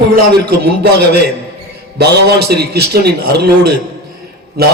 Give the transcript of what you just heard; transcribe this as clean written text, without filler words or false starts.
விழாவிற்கு முன்பாகவே பகவான் ஸ்ரீ கிருஷ்ணனின் அருளோடு.